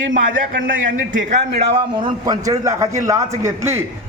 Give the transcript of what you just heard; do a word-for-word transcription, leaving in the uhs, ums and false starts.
माझ्याकडनं यांनी ठेका मिळावा म्हणून पंचेचाळीस लाखाची लाच घेतली.